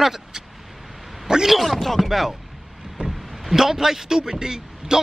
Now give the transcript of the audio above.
Bro, you know what I'm talking about. Don't play stupid, D.